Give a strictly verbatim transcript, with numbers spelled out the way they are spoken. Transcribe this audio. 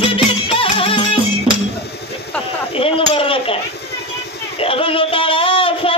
ಹೆಂಗ ಬರ್ಬೇಕ ಅದು ಗೊತ್ತಾಳ.